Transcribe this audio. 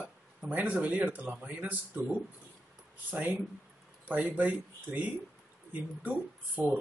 இந்த மைனஸை வெளியே எடுத்துடலாம். Minus 2 sine pi by 3 into 4.